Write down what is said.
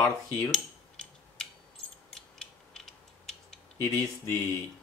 Part here, it is the